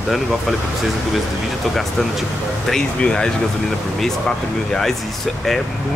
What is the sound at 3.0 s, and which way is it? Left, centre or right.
Speech, centre.